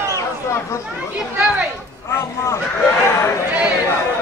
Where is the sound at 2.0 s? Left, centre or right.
Left.